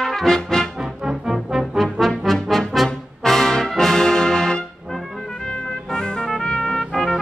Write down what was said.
(no speech)